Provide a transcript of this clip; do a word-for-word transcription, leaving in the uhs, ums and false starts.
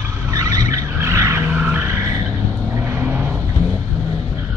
(no speech)